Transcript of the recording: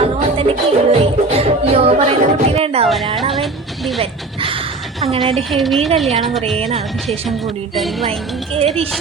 മൊത്തം എന്റെ കിളിപോയി. യോ പറയുന്ന കുട്ടീനെ ഉണ്ടാവും, അവനാണ് അവൻ ദിവൻ. അങ്ങനെ ഒരു ഹെവി കല്യാണം കുറേ നാൾക്ക് ശേഷം കൂടിയിട്ട് എനിക്ക് ഭയങ്കര.